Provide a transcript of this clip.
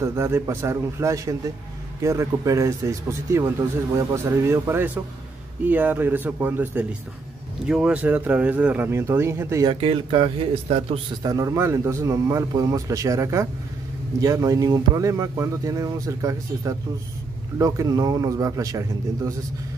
Tratar de pasar un flash, gente, que recupere este dispositivo. Entonces voy a pasar el video para eso y ya regreso cuando esté listo. Yo voy a hacer a través de la herramienta Odin, gente, ya que el cache status está normal. Entonces normal podemos flashear acá, ya no hay ningún problema. Cuando tenemos el cache status lo que no nos va a flashear, gente. Entonces